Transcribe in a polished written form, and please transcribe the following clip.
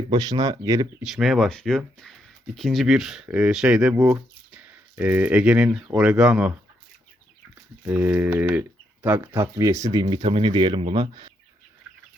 Başına gelip içmeye başlıyor. İkinci bir şey de bu Ege'nin oregano takviyesi diyeyim, vitamini diyelim buna.